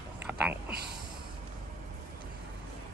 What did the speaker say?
ขาตั้ง